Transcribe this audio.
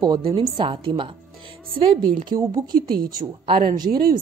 Podnevnim satima. Sve biljke u buketiću aranžiraju.